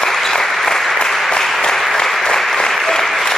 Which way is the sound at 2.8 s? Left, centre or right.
Centre.